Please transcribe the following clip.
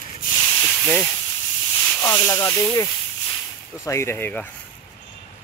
इसमें आग लगा देंगे तो सही रहेगा।